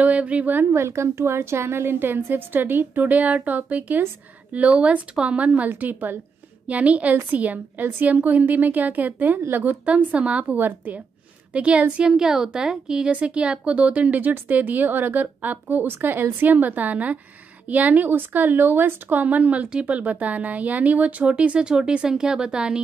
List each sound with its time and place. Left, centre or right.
0.0 s speech: right
0.7 s a woman's voice: right
15.9 s a woman's voice: right
19.7 s speech: right